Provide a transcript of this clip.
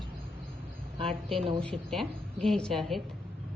8 ते 9 शिट्ट्या घ्यायच्या आहेत.